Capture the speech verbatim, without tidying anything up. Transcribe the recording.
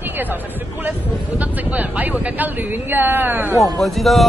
天嘅時候食雪糕咧，負負得正，個人反而會更加暖㗎。哇，唔怪之得。